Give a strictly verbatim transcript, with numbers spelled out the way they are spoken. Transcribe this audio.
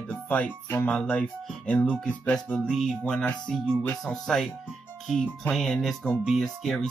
To fight for my life. And Lucas, best believe when I see you, it's on sight. Keep playing, it's gonna be a scary.